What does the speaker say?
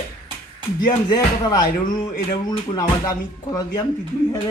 দিয়াম যে কথা না, এটা মনে করুন আমাদের আমি কথা দিয়াম তুই 2000।